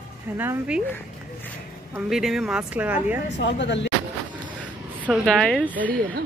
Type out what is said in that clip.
है ना अम्बी? अम्बी ने भी मास्क लगा लिया। So guys.